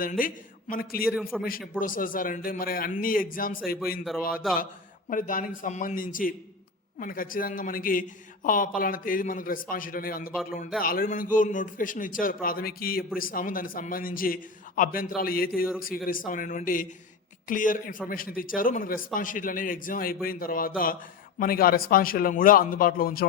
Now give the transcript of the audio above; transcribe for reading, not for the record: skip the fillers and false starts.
అండి. మన clear information ఎప్పుడు వస్తుంది సార్ అంటే, మరి అన్ని ఎగ్జామ్స్ అయిపోయిన తర్వాత మరి దానికి సంబంధించి మనకి ఖచ్చితంగా మనకి పలానా తేదీ మనకు రెస్పాన్స్ షీట్ అనేవి అందుబాటులో ఉంటాయి. ఆల్రెడీ మనకు నోటిఫికేషన్ ఇచ్చారు, ప్రాథమిక ఎప్పుడు ఇస్తాము, దానికి సంబంధించి అభ్యంతరాలు ఏ తేదీ వరకు స్వీకరిస్తాము అనేటువంటి క్లియర్ ఇన్ఫర్మేషన్ అయితే ఇచ్చారు. మనకు రెస్పాన్స్ షీట్లు అనేవి ఎగ్జామ్ అయిపోయిన తర్వాత మనకి ఆ రెస్పాన్స్ షీట్లను కూడా అందుబాటులో ఉంచడం.